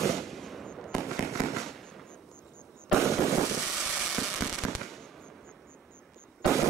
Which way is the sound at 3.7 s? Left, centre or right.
Centre.